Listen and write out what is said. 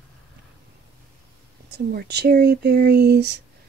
Some more cherry berries.